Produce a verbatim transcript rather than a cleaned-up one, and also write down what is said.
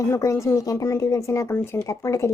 మహిమ గురించి మీకు ఎంతమందికి తెలిసిన కొంచెం తప్పకుండా.